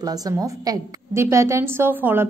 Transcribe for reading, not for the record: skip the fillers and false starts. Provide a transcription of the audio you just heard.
Of egg. The patterns of